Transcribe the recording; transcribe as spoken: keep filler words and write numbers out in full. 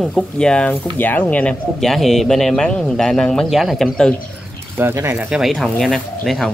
Cúc cúc giả luôn nha anh em. Cúc giả thì bên em bán hiện tại đang bán giá là trăm tư. Rồi cái này là cái bẫy thòng nha anh em, bẫy thòng.